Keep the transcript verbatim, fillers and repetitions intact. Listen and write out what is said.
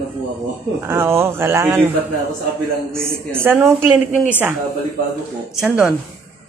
Na po ako. Ah, oo, kailangan. Lilipat na ako sa kabilang clinic yan. Saan ang clinic yung isa? Sa Balibago po. Saan doon?